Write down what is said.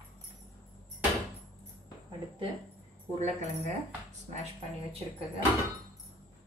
அடுத்து உருளைக்கிழங்க ஸ்மாஷ் பண்ணி வச்சுருக்கிறது.